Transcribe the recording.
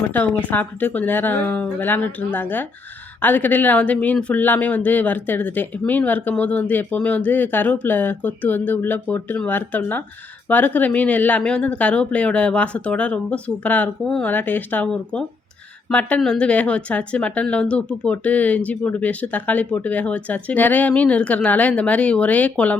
மட்டும் அவங்க சாப்பிட்டுட்டு கொஞ்சம் நேரம் விளாண்டுட்டு இருந்தாங்க. அதுக்கிடையில் நான் வந்து மீன் ஃபுல்லாமே வந்து வறுத்து எடுத்துட்டேன். மீன் வறுக்கும் போது வந்து எப்போவுமே வந்து கருவேப்பிலை கொத்து வந்து உள்ளே போட்டு நம்ம வறுத்தோம்னா வறுக்கிற மீன் எல்லாமே வந்து அந்த கருவேப்பிலையோட வாசத்தோட ரொம்ப சூப்பராக இருக்கும், நல்லா டேஸ்ட்டாகவும் இருக்கும். மட்டன் வந்து வேக வச்சாச்சு. மட்டனில் வந்து உப்பு போட்டு இஞ்சி பூண்டு பேஸ்ட்டு தக்காளி போட்டு வேக வச்சாச்சு. நிறையா மீன் இருக்கிறனால இந்த மாதிரி ஒரே குழம்பு.